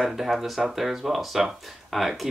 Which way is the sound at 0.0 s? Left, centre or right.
Centre.